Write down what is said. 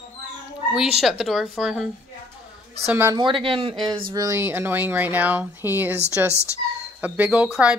Will you shut the door for him? So Madmartigan is really annoying right now. He is just a big old cry.